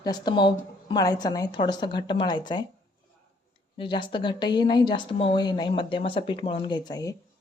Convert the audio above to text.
जास्त मऊ मळायचं नाही, थोडंसं घट्ट मळायचं आहे. म्हणजे जास्त घट्टही नाही, जास्त मऊही नाही, मध्यम असा पीठ मळून घ्यायचं आहे.